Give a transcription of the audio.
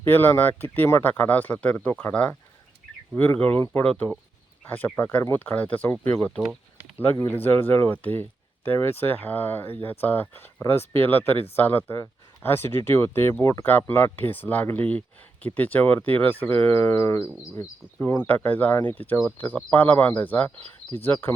पेला ना, किती मोठा खडा असला तरी तो खडा विरघळून पडतो. अशा प्रकारे मुतखडा त्याचा उपयोग होतो. लघवीला जळजळ होते त्यावेळेस हा ह्याचा रस प्यायला तरी चालतं. ॲसिडिटी होते, बोट कापला, ठेस लागली की त्याच्यावरती रस पिळून टाकायचा आणि त्याच्यावर त्याचा पाला बांधायचा, ती जखम.